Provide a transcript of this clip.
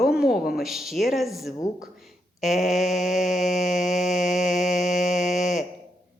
Промовимо ще раз звук Е.